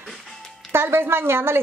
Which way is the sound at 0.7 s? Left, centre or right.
Right.